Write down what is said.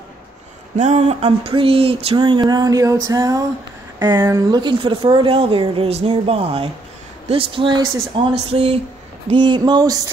Now I'm pretty touring around the hotel and looking for the third elevator that is nearby. This place is honestly the most